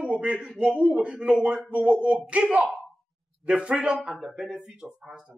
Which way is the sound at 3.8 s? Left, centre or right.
Centre.